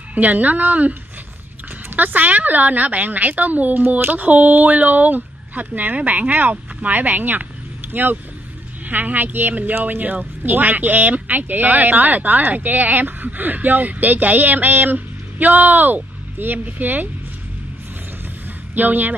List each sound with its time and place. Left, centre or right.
0.1 s speech: right
18.8 s speech: right